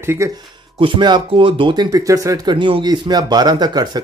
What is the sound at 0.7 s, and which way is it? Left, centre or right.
Speech, right.